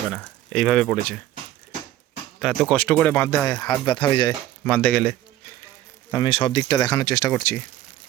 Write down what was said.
না, এইভাবে পড়েছে। তো এত কষ্ট করে বাঁধতে হয়, হাত ব্যথা হয়ে যায় বাঁধতে গেলে। আমি সব দিকটা দেখানোর চেষ্টা করছি।